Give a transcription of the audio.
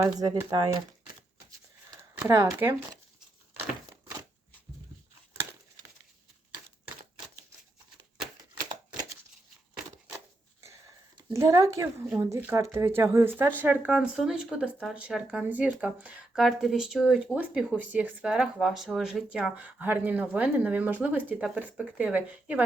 Завітає. Раки. Для раків, о, дві карти витягую: старший аркан сонечко та старший аркан зірка. Карти віщують успіх у всіх сферах вашого життя, гарні новини, нові можливості та перспективи. І